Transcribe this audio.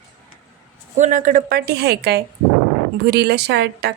कोणाकडं पाटी आहे काय? भुरीला शाळेत टाक.